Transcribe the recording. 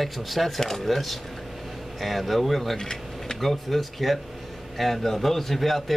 Make some sets out of this, and we're going to go through this kit. And those of you out there